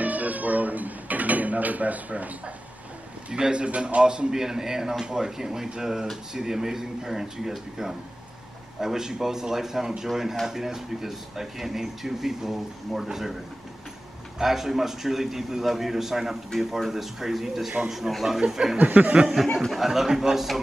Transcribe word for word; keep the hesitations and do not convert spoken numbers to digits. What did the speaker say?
Into this world and give me another best friend. You guys have been awesome being an aunt and uncle. I can't wait to see the amazing parents you guys become. I wish you both a lifetime of joy and happiness because I can't name two people more deserving. I actually must truly deeply love you to sign up to be a part of this crazy, dysfunctional, loving family. I love you both so